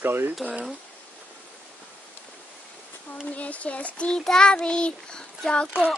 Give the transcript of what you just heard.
To jo. Hodně štěstí, zdraví, jako.